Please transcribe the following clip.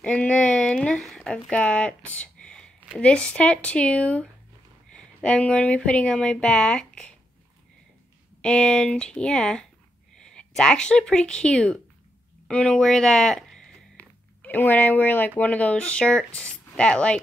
And then I've got this tattoo that I'm going to be putting on my back. And yeah, it's actually pretty cute. I'm going to wear that when I wear like one of those shirts that like